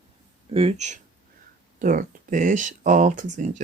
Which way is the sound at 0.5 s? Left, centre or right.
Right.